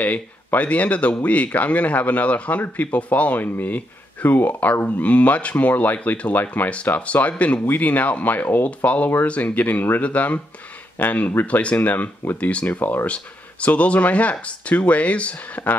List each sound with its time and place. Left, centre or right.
0.0 s speech: left
3.3 s speech: left
7.0 s speech: left
7.6 s speech: left
12.4 s speech: left
12.6 s speech: left
13.0 s speech: left